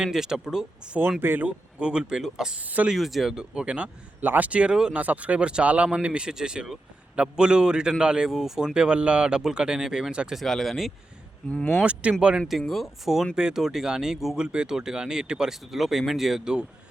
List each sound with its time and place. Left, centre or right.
0.0 s speech: centre
0.9 s speech: right
2.6 s speech: right
2.9 s speech: centre
3.3 s speech: centre
4.2 s speech: right
4.7 s speech: centre
4.9 s speech: right
10.4 s speech: centre
11.4 s speech: left
12.0 s speech: right
12.5 s speech: centre
13.3 s speech: centre